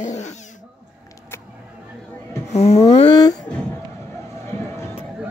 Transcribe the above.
Moo.